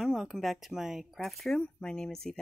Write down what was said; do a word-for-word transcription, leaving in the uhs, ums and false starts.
Welcome back to my craft room. My name is Yvette.